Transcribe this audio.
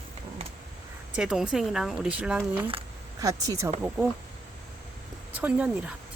제 동생이랑 우리 신랑이 같이 저보고 촌년이라 합니다.